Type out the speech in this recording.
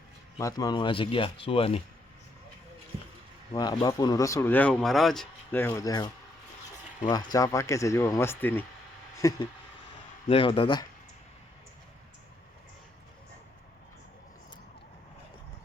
મહાત્માનું આ જગ્યા સુવાની. વાહ, બાપુનું રસોડું. જય હો મહારાજ, જય હો, જય હો. વાહ, ચા પાકે છે જુઓ મસ્તીની. જય હો દાદા.